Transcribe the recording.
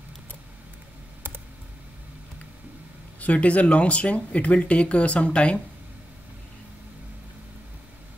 So it is a long string, it will take some time.